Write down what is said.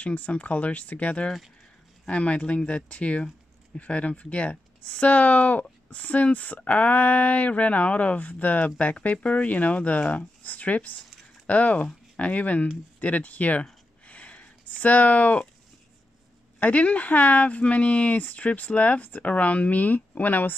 Some colors together. I might link that too if I don't forget. So since I ran out of the back paper, you know, the strips. Oh, I even did it here. So I didn't have many strips left around me when I was